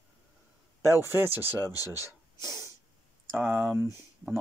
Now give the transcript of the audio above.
Bell Theatre Services. I'm not